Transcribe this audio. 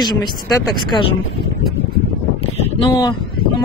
Недвижимости, да, так скажем. Но на